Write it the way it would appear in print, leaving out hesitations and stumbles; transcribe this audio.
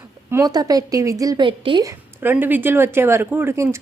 మూత పెట్టి విజిల్ పెట్టి 2 విజిల్ వచ్చే వరకు.